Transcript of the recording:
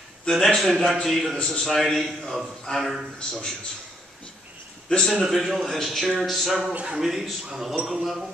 The next inductee to the Society of Honored Associates. This individual has chaired several committees on the local level.